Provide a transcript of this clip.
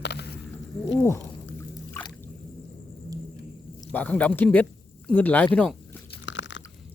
โอ้ ปลาคางดำกินเบ็ดเงินหลายพี่น้อง